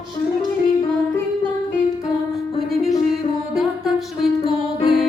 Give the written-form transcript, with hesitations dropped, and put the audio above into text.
Шепоче їй блакитна квітка, ой, не біжи, вода так швидко.